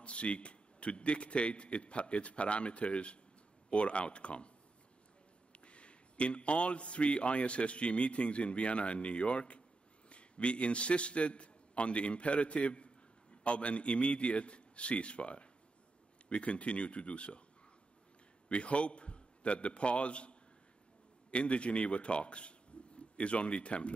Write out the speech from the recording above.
Seek to dictate its parameters or outcome. In all three ISSG meetings in Vienna and New York, we insisted on the imperative of an immediate ceasefire. We continue to do so. We hope that the pause in the Geneva talks is only temporary.